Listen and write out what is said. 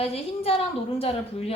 이제 흰자랑 노른자를 분리.